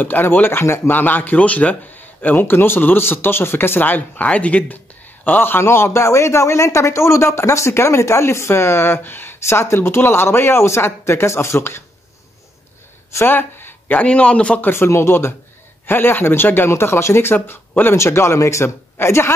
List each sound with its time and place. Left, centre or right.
0.0 s a man's voice: left
2.3 s a man's voice: left
4.1 s a man's voice: left
13.1 s a sound: left
13.9 s a man's voice: left
14.6 s a man's voice: left
17.9 s a man's voice: left